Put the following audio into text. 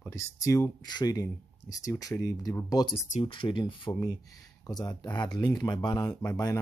But it's still trading. It's still trading. The robot is still trading for me because I had linked my Binance.